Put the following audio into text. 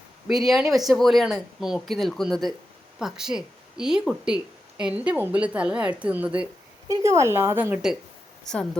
ബിരിയാണി വെച്ച പോലെയാണ് നോക്കി നിൽക്കുന്നത്. പക്ഷേ ഈ കുട്ടി എന്റെ മുമ്പിൽ തല താഴ്ത്തി നിന്നത് എനിക്ക് വല്ലാതെ അങ്ങോട്ട് സന്തോഷം.